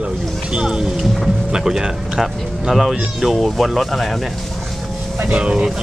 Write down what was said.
เราอยู่ที่ นาโกย่า ครับ แล้วเราอยู่บนรถอะไรครับเนี่ย เรา